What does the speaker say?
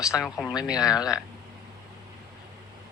สตันก็คงไม่มีอะไรแล้วแหละ